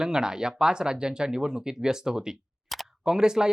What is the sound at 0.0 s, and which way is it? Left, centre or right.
Speech, centre.